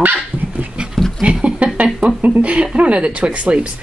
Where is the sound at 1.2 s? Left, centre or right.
Right.